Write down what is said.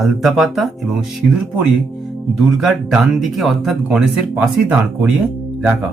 আলতা পাতা এবং সিঁদুর পরিয়ে দুর্গার ডান দিকে অর্থাৎ গণেশের পাশেই দাঁড় করিয়ে রাখা।